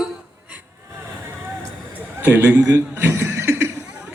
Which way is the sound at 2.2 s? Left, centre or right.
Right.